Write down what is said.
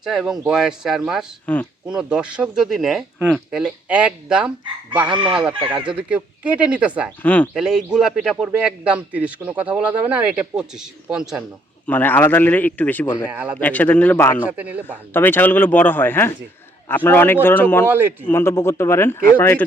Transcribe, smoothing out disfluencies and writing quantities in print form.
এবং বয়স 4 মাস। কোনো দর্শক যদি নেয় তাহলে একদম 52,000 টাকা। আর যদি কেউ কেটে নিতে চায় তাহলে এই গোলাপিটা পড়বে একদম 30, কোনো কথা বলা যাবে না। আর এটা 25, 55। মানে আলাদা নিলে একটু বেশি পড়বে, হ্যাঁ, আলাদা। একসাথে নিলে 52। একসাথে নিলে 52। তবে এই ছাগলগুলো বড় হয়। হ্যাঁ, জি। আপনারা অনেক ধরনের সর্বোচ্চ quality। মন্তব্য করতে পারেন, কেউ আপনারা একটু।